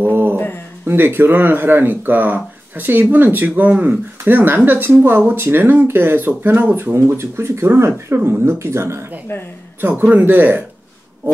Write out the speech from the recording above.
네. 근데 결혼을 하라니까 사실 이분은 지금 그냥 남자친구하고 지내는 게 속 편하고 좋은 거지 굳이 결혼할 필요를 못 느끼잖아요. 네. 네. 자, 그런데.